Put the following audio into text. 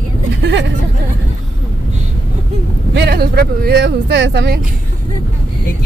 Miren sus propios videos ustedes también.